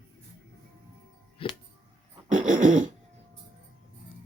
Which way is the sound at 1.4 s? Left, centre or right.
Left.